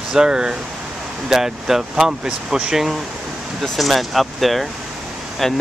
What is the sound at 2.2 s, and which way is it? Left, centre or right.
Speech, right.